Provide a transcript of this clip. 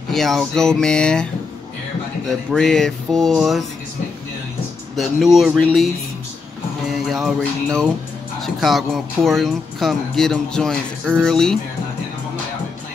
Y'all go, man. The bread fours, the newer release. Man, y'all already know. Chicago Emporium, come get them joints early.